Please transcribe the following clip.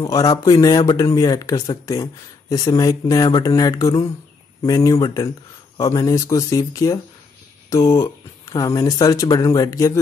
और आप कोई नया बटन भी ऐड कर सकते हैं। जैसे मैं एक नया बटन ऐड करूं, मेन्यू बटन, और मैंने इसको सेव किया तो हाँ, मैंने सर्च बटन को ऐड किया। तो।